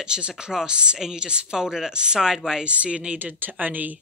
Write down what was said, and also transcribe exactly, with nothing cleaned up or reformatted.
Stitches across, and you just folded it sideways, so you needed to only